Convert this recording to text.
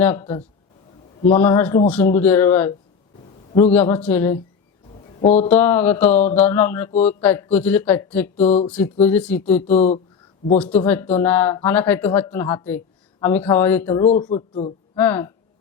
আক্তার মনোহর Hossain BDR ভাই, রুগী আপনার ছেলে। ও তো আগে তো ধরেন আপনার কই কাজ কইছিলে কাজ থাকতো, শীত কইলে শীত হইতো, বসতে পারতো না, খানা খাইতে পারতো না, হাতে আমি খাওয়া দিতাম, লোল ফুটতো। হ্যাঁ।